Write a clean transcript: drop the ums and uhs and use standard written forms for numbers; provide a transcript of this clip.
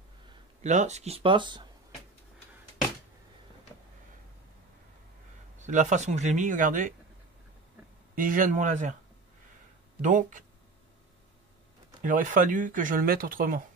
Là, ce qui se passe, c'est de la façon que je l'ai mis, regardez, il gêne mon laser. Donc, il aurait fallu que je le mette autrement.